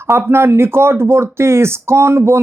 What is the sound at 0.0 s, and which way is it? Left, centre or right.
Speech, right.